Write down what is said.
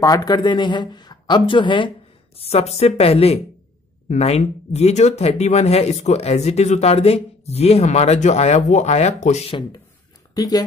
Part कर देने हैं। अब जो है सबसे पहले 9, ये जो 31 है इसको as it is उतार दें, ये हमारा जो आया वो आया क्वोशेंट, ठीक है।